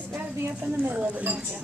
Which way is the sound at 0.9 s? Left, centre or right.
Right.